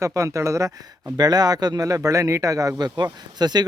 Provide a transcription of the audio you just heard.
ಯಾಕಪ್ಪ ಅಂತ ಹೇಳಿದ್ರೆ ಬೆಳೆ ಹಾಕಿದ್ಮೇಲೆ ಬೆಳೆ ನೀಟಾಗಿ ಆಗಬೇಕು. ಸಸಿಗಳು.